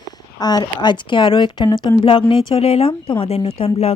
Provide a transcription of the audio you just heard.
আর আজকে আরও একটা নতুন ব্লগ নিয়ে চলে এলাম তোমাদের নতুন ব্লগ।